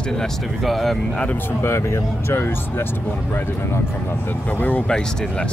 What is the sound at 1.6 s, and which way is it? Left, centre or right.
Speech, left.